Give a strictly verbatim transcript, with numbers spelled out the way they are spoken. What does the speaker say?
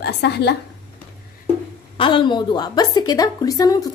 سهلة على الموضوع. بس كده، كل سنة وأنتم.